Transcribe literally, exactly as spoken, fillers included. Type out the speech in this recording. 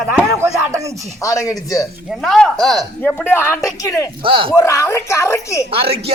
அதான கொஞ்சம் அடங்குச்சு. அடங்கிடுச்சு. என்ன? ஆ. எப்படியோ அடக்கினு ஆ. ஒரு அரக்கு அரக்கி. அரைக்கி.